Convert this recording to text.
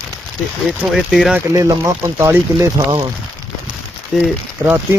تے ایتھوں ایہہ 13 کلے لما، 45 کلے تھاں وا۔ تے راتیں۔